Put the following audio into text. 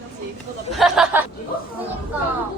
그니까.